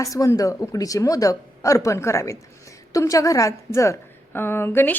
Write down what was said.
जास्वंद, उकडीचे मोदक अर्पण करावेत. तुमच्या घरात जर गणेश